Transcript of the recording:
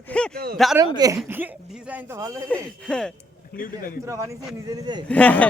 দারুণ cake. Design তো ভালো রে। তোরা বানিয়েছিস নিজে নিজে?